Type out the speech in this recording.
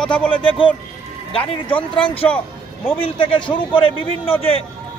কথা বলে দেখুন, গাড়ির যন্ত্রাংশ, মোবিল থেকে শুরু করে বিভিন্ন যে